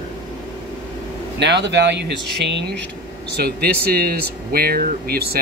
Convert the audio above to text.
Now the value has changed, so this is where we have set.